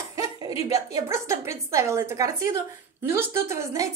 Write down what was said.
Ребят, я просто представила эту картину. Ну, что-то, вы знаете,